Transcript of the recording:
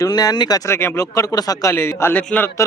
ఉన్నాయి అన్ని కచరా క్యాంపులు, ఒక్కటి కూడా సక్కా లేదు. వాళ్ళు ఎట్లా నడుపుతారో.